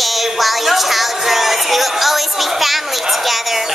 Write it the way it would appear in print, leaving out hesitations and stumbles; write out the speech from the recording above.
While your child grows, we will always be family together.